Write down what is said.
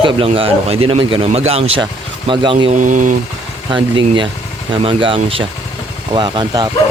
Lang ano ka, hindi naman gano'n. Magaang siya. Magaang yung handling niya. Na magaang siya. Hawakan tapos.